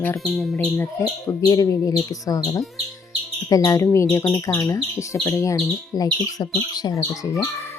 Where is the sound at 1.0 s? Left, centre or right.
Left.